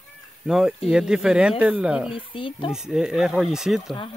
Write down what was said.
No, y es diferente la... Es lisito. Es rollicito.